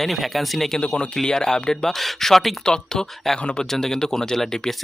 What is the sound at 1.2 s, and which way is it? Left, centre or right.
Speech, centre.